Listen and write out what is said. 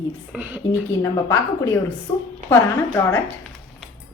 இன்னைக்கு நம்ம பார்க்கக்கூடிய ஒரு சூப்பரான ப்ராடக்ட்.